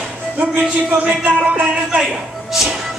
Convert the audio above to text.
The big chief of McDonald and his mayor.